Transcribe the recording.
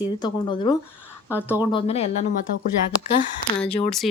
ಸೀರೆ ತೊಗೊಂಡೋದ್ರು. ಅವ್ರು ತೊಗೊಂಡು ಹೋದ್ಮೇಲೆ ಎಲ್ಲನೂ ಮತ್ತು ಅವ್ರ ಜಾಗಕ್ಕೆ ಜೋಡಿಸಿ.